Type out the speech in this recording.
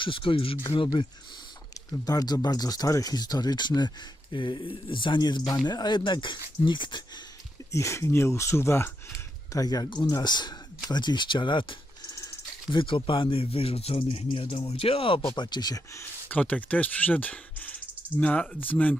Wszystko już groby bardzo, bardzo stare, historyczne, zaniedbane, a jednak nikt ich nie usuwa, tak jak u nas 20 lat, wykopany, wyrzucony, nie wiadomo gdzie. O, popatrzcie się, kotek też przyszedł na cmentarz.